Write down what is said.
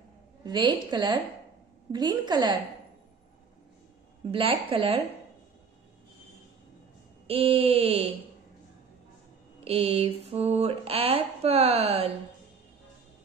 Red color, green color, black color. A. A for apple.